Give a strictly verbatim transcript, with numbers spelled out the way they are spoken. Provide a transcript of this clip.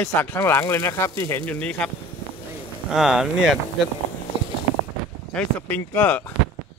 สักทั้งหลังเลยนะครับ ที่เห็นอยู่นี้ครับ อ่าเนี่ยจะ ใช้สปริงเกอร์